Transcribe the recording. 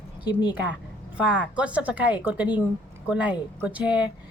คลิปนี้ก็ฝากกด Subscribe กดกระดิ่ง กดไลค์ กดแชร์